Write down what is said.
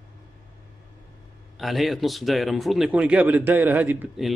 على هيئة نصف دائرة، المفروض انه يكون يقابل الدائرة هذه.